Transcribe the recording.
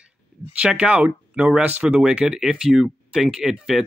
Check out No Rest for the Wicked if you think it fits.